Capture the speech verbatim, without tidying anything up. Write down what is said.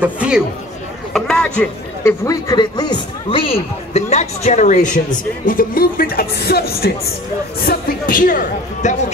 The few. Imagine if we could at least leave the next generations with a movement of substance, something pure that will.